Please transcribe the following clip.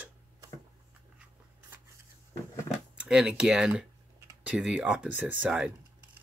And again to the opposite side.